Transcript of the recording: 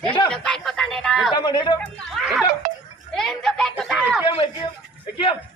ఎందుకు ఎక్కుతా నేను? ఎక్కమ్మా, నీటు. ఎక్కు. ఎందుకు ఎక్కుతావు? ఎక్కియం, ఎక్కియం, ఎక్కియం.